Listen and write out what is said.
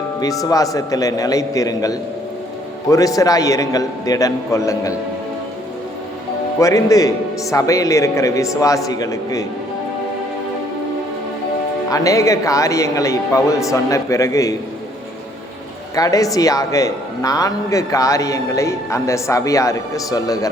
விசுவாசத்தில் நிலைத்திருங்கள், புருஷராய் இருங்கள், திடன் கொள்ளுங்கள். கொரிந்து சபையில் இருக்கிற விசுவாசிகளுக்கு அநேக காரியங்களை பவுல் சொன்ன பிறகு கடைசியாக 4 காரியங்களை அந்த சபையாருக்கு சொல்லுகிறார்.